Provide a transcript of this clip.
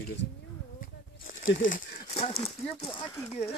You're blocking it.